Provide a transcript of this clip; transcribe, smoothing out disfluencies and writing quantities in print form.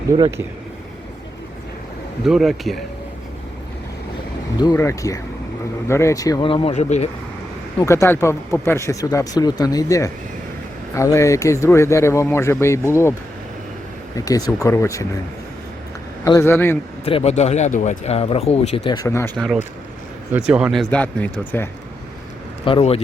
Дураки. Дураки. Дураки. До речі, воно може би. Ну, катальпа, по-перше, сюди абсолютно не йде. Але якесь друге дерево, може би, і було б якесь укорочене. Але за ним треба доглядувати, а враховуючи те, що наш народ до цього не здатний, то це пародія.